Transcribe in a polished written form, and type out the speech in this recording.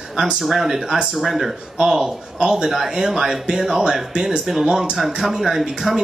I'm surrounded, I surrender. All that I am, I have been, all I have been has been a long time coming. I am becoming.